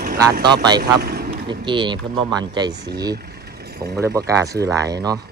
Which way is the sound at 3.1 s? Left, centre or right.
Right.